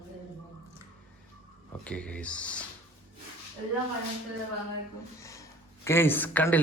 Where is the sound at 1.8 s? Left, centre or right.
Centre.